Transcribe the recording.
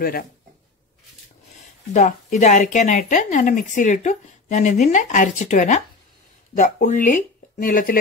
വരാം. ഇതാ ഇത് അരയ്ക്കാനായിട്ട് ഞാൻ മിക്സിയിലിട്ടു. ഞാൻ ഇതിനെ അരച്ചിട്ട് വരാം. ഇതാ ഉള്ളി നീളത്തിൽ.